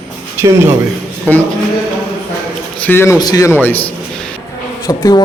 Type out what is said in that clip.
Change হবে season season wise. সবথেকে।